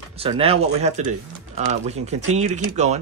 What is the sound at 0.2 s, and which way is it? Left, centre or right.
Speech, centre.